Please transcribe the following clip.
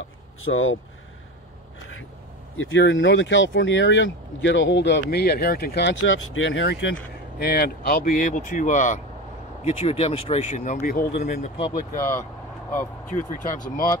So if you're in the Northern California area, get a hold of me at Harrington Concepts, Dan Harrington, and I'll be able to get you a demonstration. I'll be holding them in the public 2 or 3 times a month.